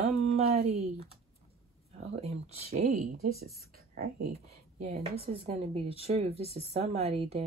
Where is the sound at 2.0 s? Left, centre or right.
Right.